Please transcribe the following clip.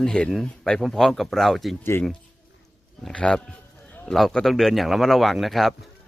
เห็นไปพร้อมๆกับเราจริงๆนะครับ เราก็ต้องเดินอย่างระมัดระวังนะครับ